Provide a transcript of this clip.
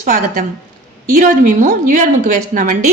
స్వాగతం. ఈరోజు మేము న్యూ ఇయర్ ముగ్గు వేస్తున్నామండి.